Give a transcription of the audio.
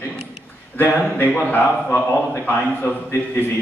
Then they will have all of the kinds of diseases.